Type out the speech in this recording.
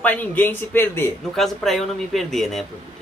Pra ninguém se perder. No caso, pra eu não me perder, né?